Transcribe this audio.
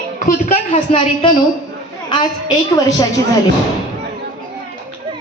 खुदकन हसणारी तनू आज 1 वर्षाची झाली.